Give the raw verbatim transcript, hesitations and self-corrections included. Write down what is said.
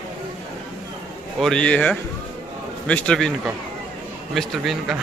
और ये है मिस्टर बीन का, मिस्टर बीन का।